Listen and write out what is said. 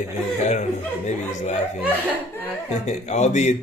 I don't know. Maybe he's laughing. All the